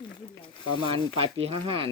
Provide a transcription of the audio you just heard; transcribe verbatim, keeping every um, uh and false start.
ประมาณปลายปีห้าห้า